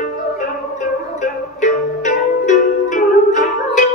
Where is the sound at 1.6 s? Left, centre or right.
Left.